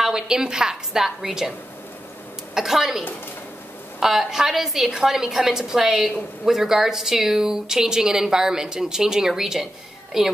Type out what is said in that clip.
How it impacts that region. Economy. How does the economy come into play with regards to changing an environment and changing a region? You know,